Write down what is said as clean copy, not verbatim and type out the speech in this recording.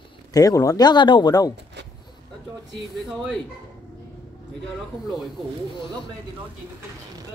Thế của nó đéo ra đâu vào đâu. Nó cho chìm đấy thôi. Để cho nó không nổi củ, nổi gốc lên thì nó chìm cái chìm.